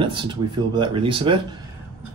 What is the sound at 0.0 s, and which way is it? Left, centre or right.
Speech, centre.